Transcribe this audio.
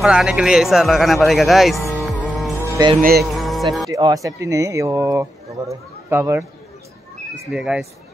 पर आने के लिए ऐसा लगाना पड़ेगा गाइस, पैर में एक सेफ्टी, और सेफ्टी नहीं, वो कवर, इसलिए गाइस।